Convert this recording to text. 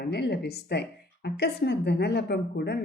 లభిస్తాయి. అకస్మాత్ ధనలాభం కూడా.